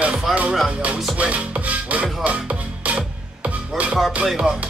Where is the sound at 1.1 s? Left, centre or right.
Right.